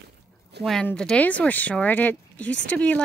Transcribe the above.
When the days were short, it used to be